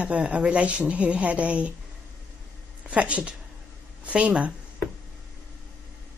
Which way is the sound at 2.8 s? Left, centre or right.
Centre.